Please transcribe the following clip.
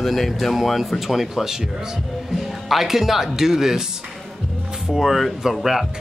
The name Dem1 for 20 plus years. I could not do this for the rap.